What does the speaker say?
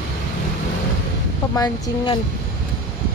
Pemancingan.